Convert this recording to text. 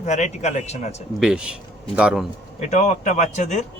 Variety collection আছে। বেশ দারুণ। এটাও একটা বাচ্চাদের।